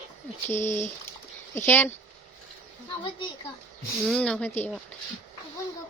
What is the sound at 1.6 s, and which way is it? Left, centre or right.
Speech, centre.